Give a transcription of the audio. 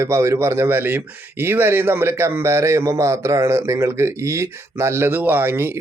അവർ പറഞ്ഞ വിലയും ഈ വിലയും തമ്മിൽ കമ്പയർ ചെയ്യുമ്പോൾ മാത്രമാണ് നിങ്ങൾക്ക് ഈ നല്ലത് വാങ്ങി.